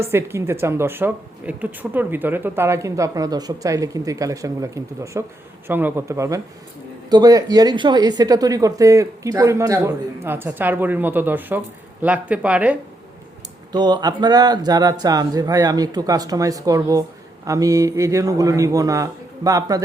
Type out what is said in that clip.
Set কিনতে চান দর্শক একটু ছোটোর ভিতরে, তো তারা কিন্তু আপনারা দর্শক চাইলে কিন্তু এই কালেকশনগুলো কিন্তু দর্শক সংগ্রহ করতে পারবেন। তবে ইয়ারিং সহ এই সেটটা তৈরি করতে কি পরিমাণ? আচ্ছা, 4 ভরির মতো দর্শক লাগতে পারে। তো আপনারা যারা চান যে ভাই আমি একটু কাস্টমাইজ করব, আমি এই রেণুগুলো নিব না, বা আপনাদের।